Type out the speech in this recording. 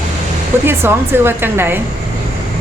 ผู้ที่สองชื่อว่าจังได